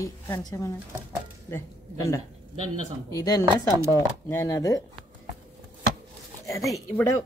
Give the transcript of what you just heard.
കാണിച്ച കണ്ട, ഇതന്നെ സംഭവം. ഞാനത് അതെ ഇവിടെ.